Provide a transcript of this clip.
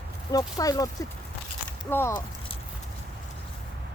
ยกใส่รถ10 ล้อ